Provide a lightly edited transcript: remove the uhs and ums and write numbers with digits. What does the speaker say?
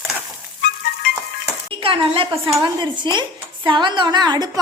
நெல்லிக்காய் நல்லா இப்போ செவந்துருச்சு. செவந்தோன்னே அடுப்பு